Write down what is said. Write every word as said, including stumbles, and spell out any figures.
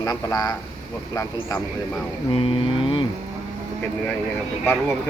น้ำปลาร้าพวกร้านส้มตำเขาจะมาเอา อืม จะเป็นเนื้ออย่างเงี้ยครับเป็นปลารวม